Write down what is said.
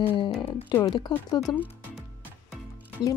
Dörde katladım.